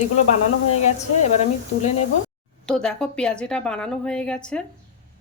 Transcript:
এগুলো বানানো হয়ে গেছে, এবার আমি তুলে নেব। তো দেখো পেঁয়াজিটা বানানো হয়ে গেছে।